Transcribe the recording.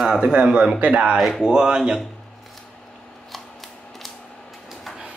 Tiếp theo về một cái đài của Nhật.